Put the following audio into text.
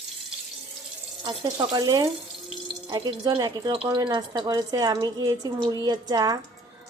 আজকে সকালে এক একজন এক এক রকমের নাস্তা করেছে। আমি খেয়েছি মুড়ি আর চা।